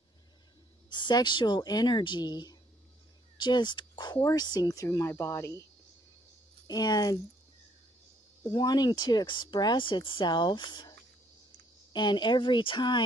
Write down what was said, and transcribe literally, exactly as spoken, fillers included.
Sexual energy just coursing through my body and wanting to express itself. And every time